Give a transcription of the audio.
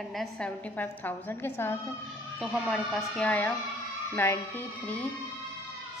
करना है 75,000 के साथ, तो हमारे पास क्या आया? 93।